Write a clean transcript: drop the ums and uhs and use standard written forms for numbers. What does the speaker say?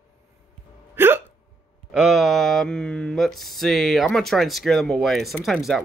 Let's see. I'm gonna try and scare them away. Sometimes that